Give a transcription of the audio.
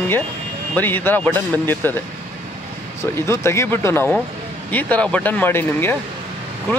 ನಿಮಗೆ ಬರೀ ಈ ಥರ ಬಟನ್ ಬಂದಿರ್ತದೆ. ಸೊ ಇದು ತೆಗಿಬಿಟ್ಟು ನಾವು ಈ ಥರ ಬಟನ್ ಮಾಡಿ ನಿಮಗೆ.